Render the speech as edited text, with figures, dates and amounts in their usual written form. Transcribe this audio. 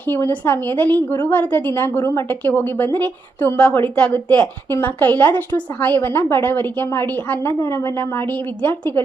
ಈ ಒಂದು ಸಮಯದಲ್ಲಿ ಗುರುವಾರದ ದಿನ ಗುರುಮಠಕ್ಕೆ ಹೋಗಿ ಬಂದರೆ ತುಂಬ ಒಳಿತಾಗುತ್ತೆ. ನಿಮ್ಮ ಕೈಲಾದಷ್ಟು ಸಹಾಯವನ್ನು ಬಡವರಿಗೆ ಮಾಡಿ, ಅನ್ನದಾನವನ್ನು ಮಾಡಿ, ವಿದ್ಯಾರ್ಥಿಗಳಿಗೆ.